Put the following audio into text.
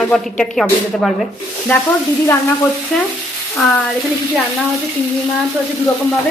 বর ঠিকঠাক খেয়ে অফিস যেতে পারবে। দেখো দিদি রান্না করছে, আর এখানে কী কী রান্না হচ্ছে, চিংড়ি মাছ হচ্ছে দুরকমভাবে।